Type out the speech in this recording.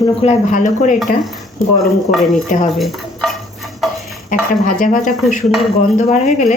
খোলায় ভালো করে এটা গরম করে নিতে হবে। একটা ভাজা ভাজা খুব সুন্দর গন্ধ বার হয়ে গেলে।